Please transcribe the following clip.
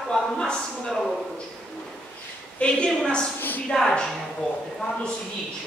Al massimo della loro velocità. Ed è una stupidaggine a volte quando si dice